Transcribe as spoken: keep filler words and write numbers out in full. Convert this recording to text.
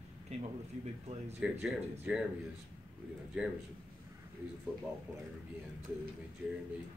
Came up with a few big plays. Jer- Jeremy, Jeremy is, you know, Jeremy's, he's a football player again too. I mean, Jeremy.